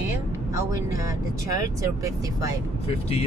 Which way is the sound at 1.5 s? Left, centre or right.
Centre.